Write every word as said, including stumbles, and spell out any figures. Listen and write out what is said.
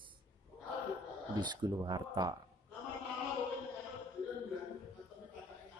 Bis Gunung Harta.